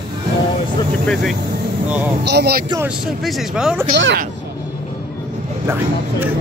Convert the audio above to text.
Oh, it's looking busy. Oh my God, it's so busy as well. Look at that. No.